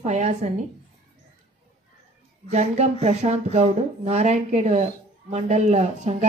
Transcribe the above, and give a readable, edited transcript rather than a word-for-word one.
ఫయాజ్ అని, జంగం ప్రశాంత్ గౌడ్, నారాయణఖేడ్ మండల్ సంఘ.